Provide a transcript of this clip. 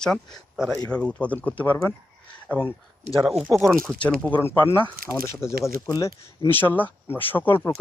চান তারা এইভাবে উৎপাদন করতে পারবেন। এবং যারা উপকরণ খুঁজছেন, উপকরণ পান না, আমাদের সাথে যোগাযোগ করলে ইনশাল্লাহ আমরা সকল প্রকার।